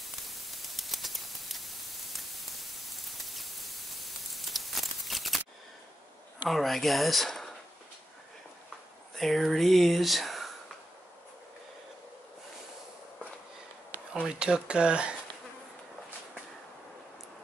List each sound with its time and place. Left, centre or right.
0.0 s a sound: centre
6.5 s speech: centre
9.1 s speech: centre
14.2 s speech: centre